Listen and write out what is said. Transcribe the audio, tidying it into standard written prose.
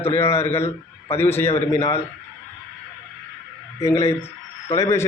தொழிலாளர்கள் பதிவு செய்ய விரும்பினால் எங்களை தொலைபேசி.